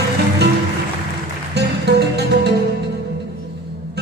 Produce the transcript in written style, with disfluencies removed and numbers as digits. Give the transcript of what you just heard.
(no speech)